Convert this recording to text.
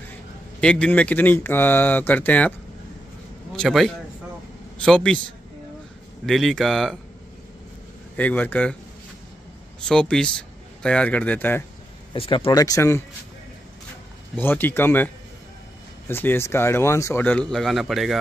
एक दिन में कितनी करते हैं आप छपाई? 100 पीस डेली का एक वर्कर 100 पीस तैयार कर देता है। इसका प्रोडक्शन बहुत ही कम है, इसलिए इसका एडवांस ऑर्डर लगाना पड़ेगा।